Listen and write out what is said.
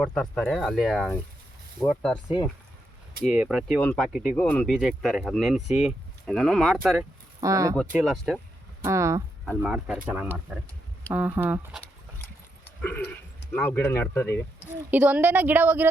ಗೋಟ್ ತರಿಸ್ತಾರೆ ಅಲ್ಲಿ. ಗೋಟ್ ತರಿಸಿ ಈ ಪ್ರತಿಯೊಂದು ಪ್ಯಾಕೆಟಿಗೂ ಒಂದೊಂದು ಬೀಜ ಇಕ್ತಾರೆ. ಅದು ನೆನೆಸಿ ಏನೇನೋ ಮಾಡ್ತಾರೆ. ನಮಗೆ ಗೊತ್ತಿಲ್ಲ ಅಷ್ಟು. ಅಲ್ಲಿ ಮಾಡ್ತಾರೆ, ಚೆನ್ನಾಗಿ ಮಾಡ್ತಾರೆ. ಹಾಂ ಹಾಂ ನಾವು ಗಿಡ ನೆಡ್ತಾ ಇದೀವಿ. ಇದು ಒಂದೇನಾ ಗಿಡ ಹೋಗಿರೋದು?